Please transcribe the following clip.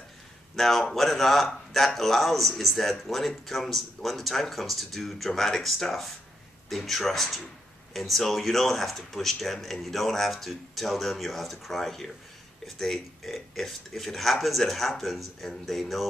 Now, what that allows is that when the time comes to do dramatic stuff, they trust you. And so you don't have to push them, and you don't have to tell them you have to cry here. If it happens, it happens, and they know.